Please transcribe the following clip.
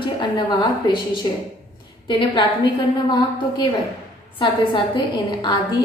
જે અન્નવાહક પેશી છે તેને પ્રાથમિક અન્નવાહક તો કહેવાય, સાથે સાથે એને આદિ.